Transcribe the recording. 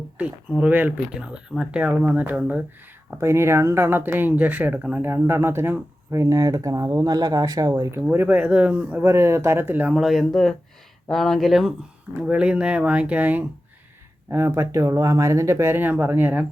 കുത്തി മുറിവേൽപ്പിക്കണത്. മറ്റേ ആളും വന്നിട്ടുണ്ട്. അപ്പോൾ ഇനി രണ്ടെണ്ണത്തിനും ഇഞ്ചക്ഷൻ എടുക്കണം. രണ്ടെണ്ണത്തിനും പിന്നെ എടുക്കണം. അതും നല്ല കാശാവുമായിരിക്കും. ഇത് ഇവർ തരത്തില്ല. നമ്മൾ എന്ത് ആണെങ്കിലും വെളിയിൽ നിന്നേ വാങ്ങിക്കാൻ പറ്റുള്ളൂ. ആ മരുന്നിൻ്റെ പേര് ഞാൻ പറഞ്ഞുതരാം.